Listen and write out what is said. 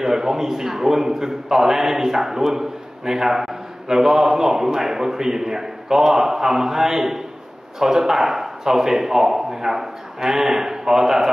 เลยเพราะมี 4 รุ่น คือตอนแรกนี่มี 3 รุ่นนะครับ แล้วก็เพิ่งออกรุ่นใหม่ Everclean เนี่ยก็ทำให้ เขาจะตัดซัลเฟตออกนะครับ พอตัด